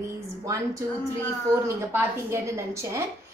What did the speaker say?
1 2 3 4 நீங்கள் பார்த்தீங்கன்னு நினச்சேன்.